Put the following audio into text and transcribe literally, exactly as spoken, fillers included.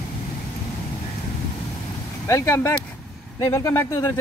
Welcome back. नहीं, welcome back तो उधर।